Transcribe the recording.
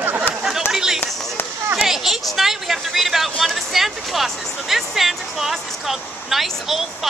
Nobody leaves. Okay, each night we have to read about one of the Santa Clauses. So this Santa Claus is called Nice Old